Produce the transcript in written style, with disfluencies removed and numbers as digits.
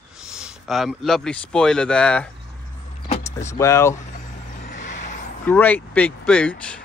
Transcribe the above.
Lovely spoiler there as well. Great big boot.